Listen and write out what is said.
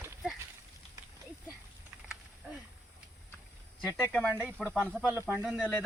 చెట్టు ఎక్కమండి. ఇప్పుడు పనసపళ్ళు పండుందో లేదో.